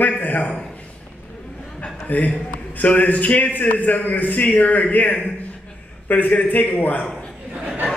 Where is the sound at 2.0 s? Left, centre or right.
Left.